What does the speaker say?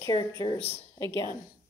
characters again.